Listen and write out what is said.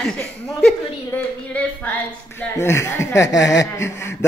Mofturile mi le faci, la, la, la, la, la, la.